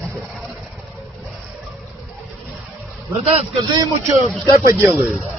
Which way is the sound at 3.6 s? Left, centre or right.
Right.